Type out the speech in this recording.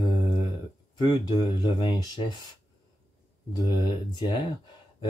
Peu de levain chef d'hier.